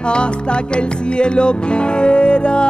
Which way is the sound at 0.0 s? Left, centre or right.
Left.